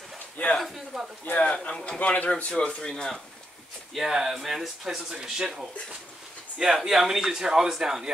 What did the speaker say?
Yeah. I'm confused about the Yeah, I'm going into room 203 now. Yeah, man, this place looks like a shithole. Yeah, I'm gonna need you to tear all this down. Yeah.